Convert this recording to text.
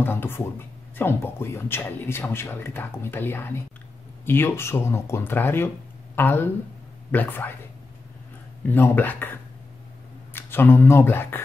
Tanto furbi, siamo un po' coglioncelli, diciamoci la verità come italiani. Io sono contrario al Black Friday. No black. Sono un no black.